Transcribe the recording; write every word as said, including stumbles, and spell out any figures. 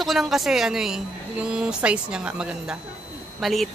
Ko lang kasi ano eh, yung size niya nga maganda. Maliit.